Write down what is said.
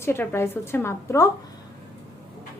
এটার প্রাইস হচ্ছে মাত্র